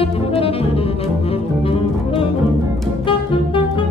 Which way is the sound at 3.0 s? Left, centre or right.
Centre.